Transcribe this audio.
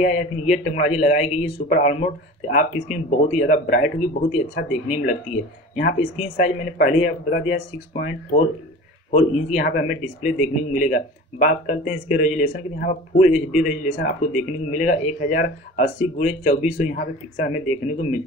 या फिर ये टेक्नोलॉजी लगाई गई है सुपर एमोलेड, तो आपकी स्क्रीन बहुत ही ज़्यादा ब्राइट होगी, बहुत ही अच्छा देखने में लगती है। यहाँ पे स्क्रीन साइज मैंने पहले ही आपको बता दिया 6.44 इंच यहाँ पे हमें डिस्प्ले देखने को मिलेगा। बात करते हैं इसके रेजुलेशन की, यहाँ पर full HD resolution आपको देखने को मिलेगा, 1080 × 2400 यहाँ पे पिक्सल हमें देखने को मिलता।